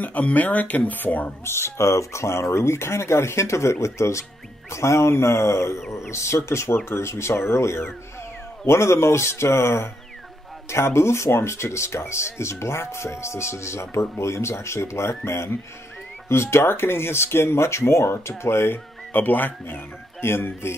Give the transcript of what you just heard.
American forms of clownery. We kind of got a hint of it with those clown circus workers we saw earlier. One of the most taboo forms to discuss is blackface. This is Bert Williams, actually a black man, who's darkening his skin much more to play a black man in the